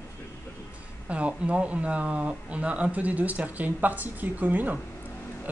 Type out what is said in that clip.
Plateau? Alors non, on a un peu des deux, c'est-à-dire qu'il y a une partie qui est commune.